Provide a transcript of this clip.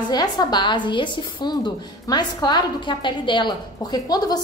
Essa base e esse fundo mais claro do que a pele dela, porque quando você